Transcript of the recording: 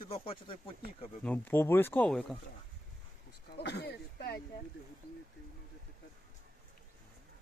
Сідло хоче, той плотніка би. Ну, обов'язково яка. Ух ти ж, Петя. Люди годують, і люди тепер.